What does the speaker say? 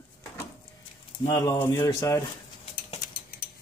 Not at all on the other side.